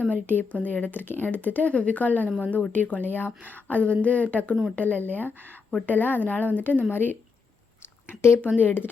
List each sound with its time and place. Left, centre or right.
0.0 s speech: left
3.1 s speech: left
8.5 s speech: left